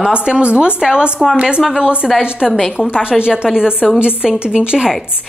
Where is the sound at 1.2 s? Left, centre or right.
Centre.